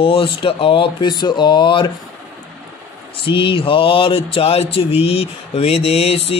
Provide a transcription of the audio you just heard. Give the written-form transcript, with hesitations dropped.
Post office और Sehore church भी विदेशी।